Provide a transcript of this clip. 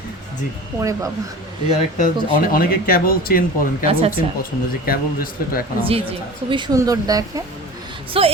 জি। ওরে বাবা। এই আরেকটা, অনেকে ক্যাবল চেন পরেন, ক্যাবল চেন পছন্দ, যে ক্যাবল ব্রেসলেটও এখন জি জি, খুবই সুন্দর দেখে। সো।